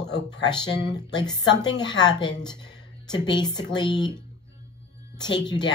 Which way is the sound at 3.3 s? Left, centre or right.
Centre.